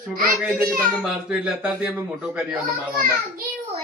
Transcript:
છોકરો કહે છે કે તમને મારતો, એટલે અત્યારથી અમે મોટો કર્યો અને મારવા માટે.